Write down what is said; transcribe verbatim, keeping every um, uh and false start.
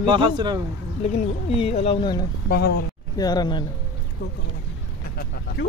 बाहर से ना, लेकिन ये अलाउ नहीं है बाहर वाला, ये आ रहा नहीं। तो क्यों?